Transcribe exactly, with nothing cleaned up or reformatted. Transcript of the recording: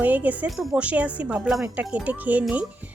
হয়ে গেছে, তো বসে আছি, ভাবলাম একটা কেটে খেয়ে নেই।